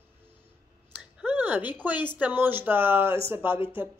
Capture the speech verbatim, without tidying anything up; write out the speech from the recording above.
Ha, vi koji ste možda se bavite.